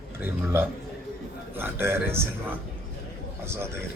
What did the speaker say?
പ്രിയമുള്ള നാട്ടുകാരെ, സിനിമ ആസ്വാദകരെ.